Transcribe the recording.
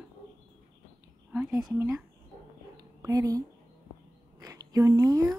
Huh, Jasmina? Pretty. Your nail?